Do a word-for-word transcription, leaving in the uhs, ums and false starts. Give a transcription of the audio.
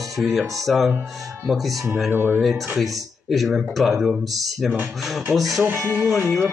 Tu veux dire ça? Moi qui suis malheureux et triste, et j'ai même pas d'homme cinéma. On s'en fout, on y va.